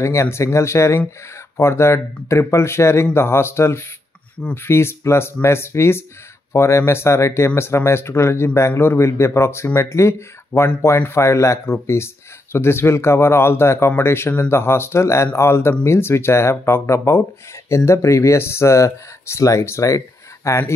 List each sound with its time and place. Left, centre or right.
0.0 s speech: left